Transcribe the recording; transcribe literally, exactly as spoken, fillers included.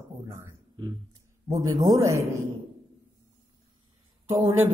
ना है, वो विभोर है नहीं। तो उन्हें।